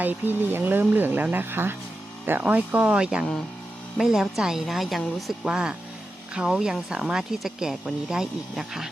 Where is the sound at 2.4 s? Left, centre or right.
Right.